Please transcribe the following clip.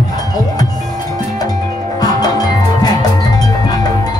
O A E.